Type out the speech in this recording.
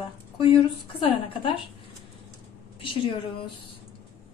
Koyuyoruz. Kızarana kadar pişiriyoruz.